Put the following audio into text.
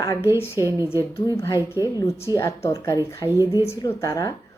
আগেই সে নিজের দুই ভাইকে লুচি আর তরকারি খাইয়ে দিয়েছিল। তারা